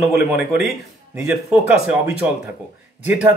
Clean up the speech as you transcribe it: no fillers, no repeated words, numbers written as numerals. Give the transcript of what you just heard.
বলে মনে করি, নিজের ফোকাসে অবিচল থাকো, যেটা।